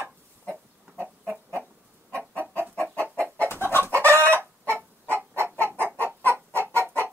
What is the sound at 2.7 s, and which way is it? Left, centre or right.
Chicken, left.